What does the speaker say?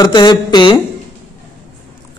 करते हैं पे।